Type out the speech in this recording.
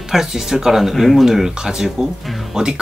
할 수 있을까라는 의문을 가지고 어디까지.